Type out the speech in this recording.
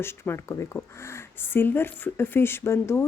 Roast ಮಾಡ್ಕೋಬೇಕು. Silver fish ಬಂದು.